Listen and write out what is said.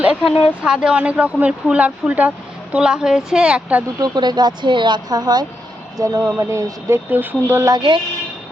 এখানে ছাদে অনেক রকমের ফুল, আর ফুলটা তোলা হয়েছে, একটা দুটো করে গাছে রাখা হয় যেন মানে দেখতেও সুন্দর লাগে।